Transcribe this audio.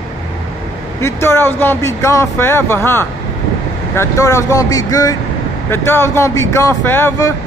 You thought I was gonna be gone forever, huh? Y'all thought I was gonna be good? You thought I was gonna be gone forever?